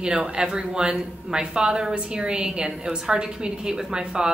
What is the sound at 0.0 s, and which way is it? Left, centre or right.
A woman's voice, centre.